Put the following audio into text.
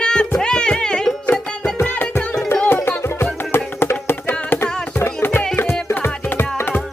আছে সে জানে তার যন্ত্রণা। বন্ধু বিচ্ছেদ জ্বালা সইতে পারি না।